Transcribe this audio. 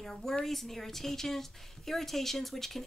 Worries and irritations which can